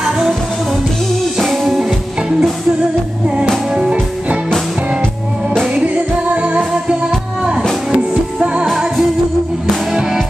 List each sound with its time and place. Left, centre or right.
0.0 s music: centre
1.4 s music: centre
6.3 s music: right
7.9 s music: centre
8.7 s music: centre